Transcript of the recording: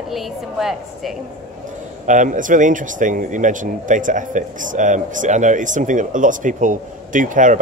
Some work to do. It's really interesting that you mentioned data ethics, because I know it's something that lots of people do care about.